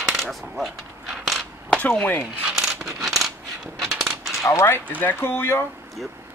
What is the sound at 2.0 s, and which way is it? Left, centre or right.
Speech, left.